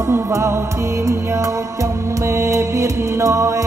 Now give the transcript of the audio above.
Vào tim nhau trong mê biết nói.